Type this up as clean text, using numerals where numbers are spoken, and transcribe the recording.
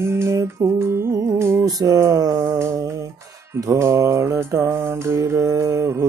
Pusa ध्वाळ टांडरीर।